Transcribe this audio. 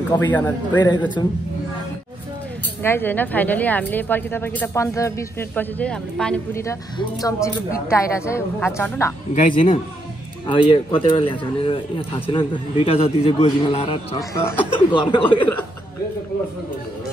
Coffee Khan गइरहेको छौँ। Guys होइन, फाइनली हामीले पर्खिँदा पर्खिँदा 15-20 मिनटपछि चाहिँ हामीले पानीपुरी र चम्चीको बिट आएर चाहिँ हात चढ्नु न। गाइज होइन, अब यो कतिवटा ल्याएको छ भनेर यहाँ थाहा छैन नि त, दुइटा जति चाहिँ गोजीमा लाएर चक्क घरमा लगेर।